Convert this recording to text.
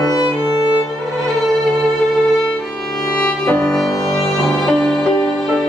(no speech)